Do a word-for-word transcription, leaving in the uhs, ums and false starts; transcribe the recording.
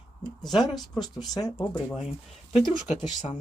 Зараз просто все обриваємо. Петрушка теж саме.